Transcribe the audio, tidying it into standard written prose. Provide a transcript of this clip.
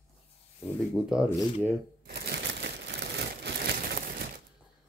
Gonna be good already, yeah.